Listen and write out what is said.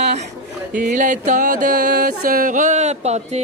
Il est temps de se repentir.